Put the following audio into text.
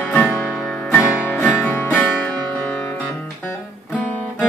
(no speech)